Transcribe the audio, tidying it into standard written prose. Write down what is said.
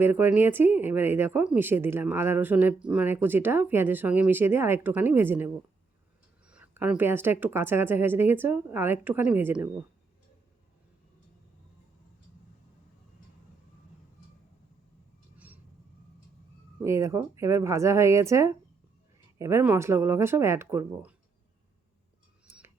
বের করে নিয়েছি। এবার এই দেখো মিশিয়ে দিলাম আদা রসুনের মানে কুচিটা পেঁয়াজের সঙ্গে মিশিয়ে দিয়ে আর একটুখানি ভেজে নেব, কারণ পেঁয়াজটা একটু কাঁচা কাঁচা হয়েছে দেখেছো, আর একটুখানি ভেজে নেব। এই দেখো এবার ভাজা হয়ে গেছে। এবার মশলাগুলোকে সব অ্যাড করব।